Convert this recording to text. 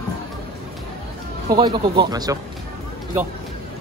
ここ行こう、ここ。行きましょう。行こう。